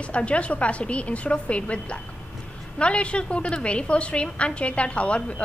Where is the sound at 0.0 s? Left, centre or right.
Left.